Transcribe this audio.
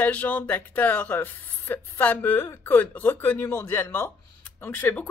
Agents d'acteurs fameux, reconnus mondialement. Donc, je fais beaucoup.